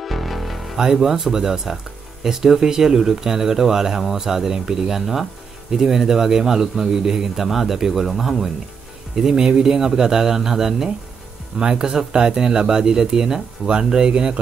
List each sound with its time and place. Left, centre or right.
0.0 s music: centre
0.7 s a man's voice: centre